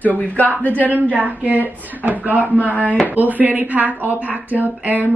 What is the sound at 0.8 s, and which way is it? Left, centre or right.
A woman's voice, right.